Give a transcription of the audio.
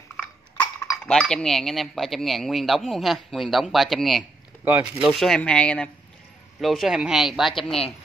300 ngàn anh em, 300 ngàn nguyên đóng luôn ha, nguyên đóng 300 ngàn. Rồi lô số 22 anh em, lô số 22 300 ngàn.